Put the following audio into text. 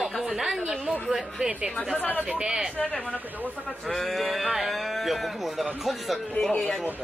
もう何人も増えてくださってて。はい。いや、僕もだからカジサックとコラボさせてもらった。